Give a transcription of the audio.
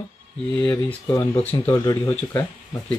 ये अभी इसको अनबॉक्सिंग तो ऑलरेडी हो चुका है, बाकी।